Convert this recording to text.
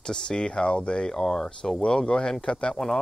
to see how they are. So we'll go ahead and cut that one off.